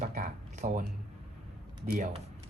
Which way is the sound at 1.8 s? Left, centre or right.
Right.